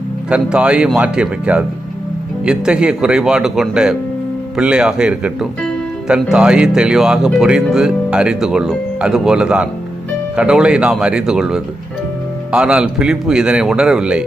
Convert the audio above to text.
தன் தாயை மாற்றியமைக்காது. எத்தகைய குறைபாடு கொண்ட பிள்ளையாக இருக்கட்டும், தன் தாயை தெளிவாக புரிந்து அறிந்து கொள்ளும். அதுபோலதான் கடவுளை நாம் அறிந்து கொள்வது. ஆனால் பிலிப்பு இதனை உணரவில்லை.